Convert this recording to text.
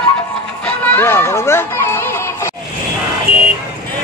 Ya,